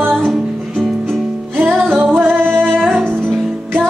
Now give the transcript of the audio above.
Hello world.